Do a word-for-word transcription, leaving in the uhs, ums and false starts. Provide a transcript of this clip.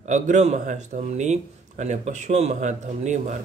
અગ્ર મહાધમની અને પશ્વ મહાધમની.